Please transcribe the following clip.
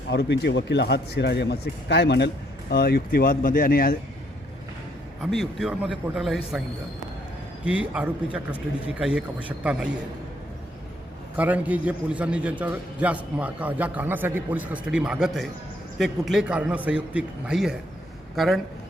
आरोपींचे वकील आहात सिराज अहमदचे, काय म्हणाल युक्तिवादमध्ये आणि आम्ही युक्तिवादमध्ये कोर्टाला हेच सांगितलं की आरोपीच्या कस्टडीची काही एक आवश्यकता नाही आहे, कारण की जे पोलिसांनी ज्या कारणासाठी पोलीस कस्टडी मागत आहे ते कुठलेही कारणं संयुक्तिक नाही आहे, कारण.